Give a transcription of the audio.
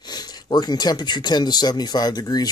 Working temperature 10 to 75 degrees.